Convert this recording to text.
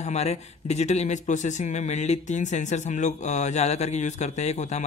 हमारे digital image processing में mainly तीन सेंसर्स हम लोग ज़्यादा करके यूज़ करते हैं। एक होता है।